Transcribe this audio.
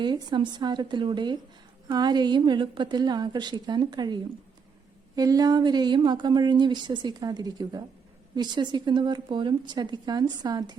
സംസാരത്തിലൂടെ ആരെയും എളുപ്പത്തിൽ ആകർഷിക്കാൻ കഴിയും. എല്ലാവരെയും അകമഴിഞ്ഞ് വിശ്വസിക്കാതിരിക്കുക. വിശ്വസിക്കുന്നവർ പോലും ചതിക്കാൻ സാധ്യത.